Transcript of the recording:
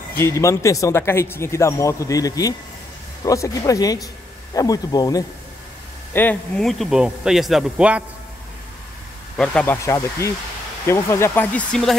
De manutenção da carretinha aqui da moto dele aqui. Trouxe aqui pra gente. É muito bom, né? É muito bom. Tá aí SW4. Agora tá baixado aqui. Que eu vou fazer a parte de cima da